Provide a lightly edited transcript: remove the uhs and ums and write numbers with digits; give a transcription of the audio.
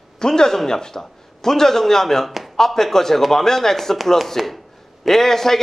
분자 정리합시다. 분자 정리하면 앞에 거 제곱하면 x 플러스 1. 얘 세 개.